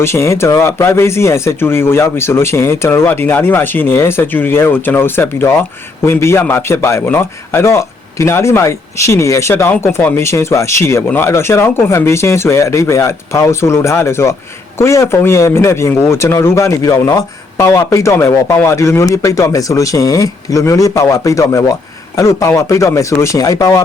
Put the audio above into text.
လို့ရှိရင်ကျွန်တော်တို့က privacy and security ကိုရောက်ပြီဆိုလို့ရှိရင်ကျွန်တော်တို့ကဒီနားလေးမှာရှိနေတဲ့ security တွေကိုကျွန်တော်တို့ဆက်ပြီးတော့ဝင်ပြီးရမှာဖြစ်ပါတယ်ပေါ့နော်အဲ့တော့ဒီနားလေးမှာရှိနေတဲ့ shutdown confirmation ဆိုတာရှိတယ်ပေါ့နော်အဲ့တော့ shutdown confirmation ဆိုတဲ့အဓိပ္ပာယ်ကဘာလို့ဆိုလိုထားရလဲဆိုတော့ကိုယ့်ရဲ့ဖုန်းရဲ့မျက်နှာပြင်ကိုကျွန်တော်တို့ကနေပြီးတော့ပေါ့နော် power ပိတ်တော့မယ်ပေါ့။ Power ဒီလိုမျိုးလေးပိတ်တော့မယ်ဆိုလို့ရှိရင်ဒီလိုမျိုးလေး power ပိတ်တော့မယ်ပေါ့။အဲ့လို power ပိတ်တော့မယ်ဆိုလို့ရှိရင်အဲ့ power